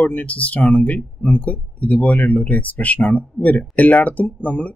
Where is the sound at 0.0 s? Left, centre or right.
Left.